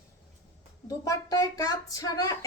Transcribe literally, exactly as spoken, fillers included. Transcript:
দোপাট্টায় কাজ ছাড়া।